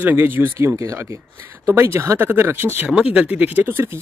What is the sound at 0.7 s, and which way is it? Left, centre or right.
Speech, right.